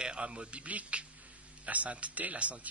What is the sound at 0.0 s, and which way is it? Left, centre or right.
Speech, right.